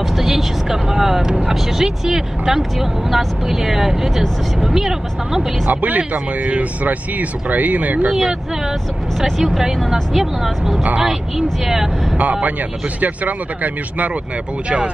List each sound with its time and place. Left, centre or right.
0.0 s speech: centre
5.7 s speech: right
6.1 s speech: right
8.1 s speech: centre
12.2 s speech: right